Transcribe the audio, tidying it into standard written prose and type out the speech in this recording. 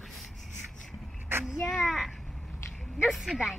До свидания.